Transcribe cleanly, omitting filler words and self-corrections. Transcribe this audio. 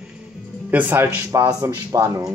Ist halt Spaß und Spannung.